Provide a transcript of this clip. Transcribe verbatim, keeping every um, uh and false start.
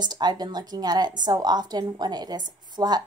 I've been looking at it so often when it is flat.